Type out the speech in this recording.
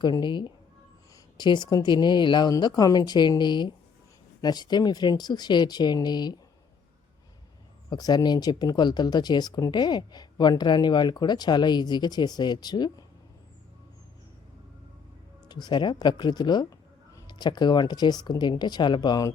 చేసుకుని తిని ఎలా ఉందో కామెంట్ చేయండి. నచ్చితే మీ ఫ్రెండ్స్ షేర్ చేయండి. ఒకసారి నేను చెప్పిన కొలతలతో చేసుకుంటే వంట రాని వాళ్ళు కూడా చాలా ఈజీగా చేసేయచ్చు. చూసారా, ప్రకృతిలో చక్కగా వంట చేసుకుని తింటే చాలా బాగుంటుంది.